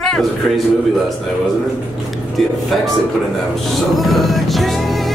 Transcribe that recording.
That was a crazy movie last night, wasn't it? The effects they put in that was so good.